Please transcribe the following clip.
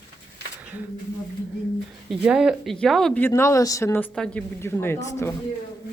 Чи видно объединить? Я об'єднала ще на стадії будівництва. Там, где.